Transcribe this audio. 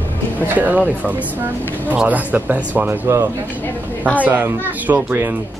Where'd you get the lolly from? This one. Oh, that's the best one as well. That's strawberry and